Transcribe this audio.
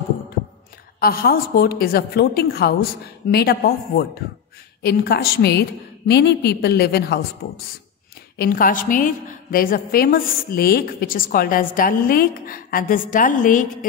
Boat. A houseboat is a floating house made up of wood. In Kashmir, many people live in houseboats. In Kashmir, there is a famous lake which is called as Dal Lake, and this Dal Lake